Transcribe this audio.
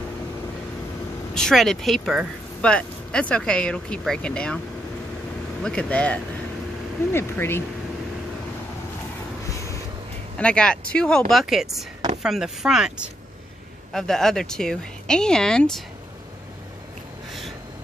Shredded paper, but that's okay. It'll keep breaking down. Look at that. Isn't it pretty? And I got two whole buckets from the front of the other two, and